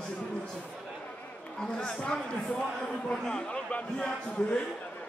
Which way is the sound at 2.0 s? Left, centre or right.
Left.